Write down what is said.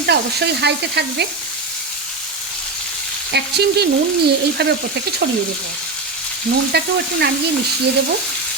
অবশ্যই হাইতে থাকবে। এক চিমটি নুন নিয়ে এইভাবে ওপর থেকে ছড়িয়ে দেবো। নুনটাকেও একটু নাড়িয়ে মিশিয়ে দেবো।